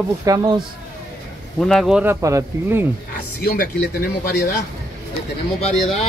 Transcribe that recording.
Buscamos una gorra para Tilín. Ah, sí, hombre, aquí le tenemos variedad. Le tenemos variedad.